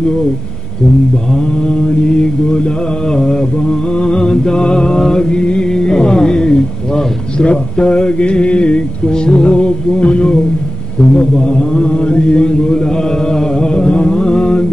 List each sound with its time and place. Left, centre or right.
1.7 s mantra: left